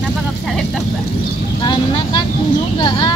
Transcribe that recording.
Kenapa nggak bisa laptop, Mbak? Karena kan dulu nggak.